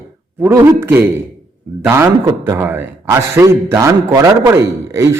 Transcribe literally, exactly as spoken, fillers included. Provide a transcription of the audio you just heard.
পুরোহিতকে দান করতে হয়। আর সেই দান করার পরেই এই।